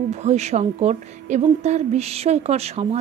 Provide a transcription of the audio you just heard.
উভয় সংকট এবং তার বিস্ময়কর।